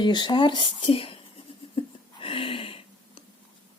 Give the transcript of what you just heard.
Шерсті.